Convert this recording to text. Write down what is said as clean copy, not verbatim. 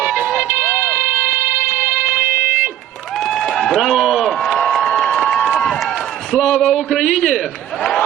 Браво! Слава Україні!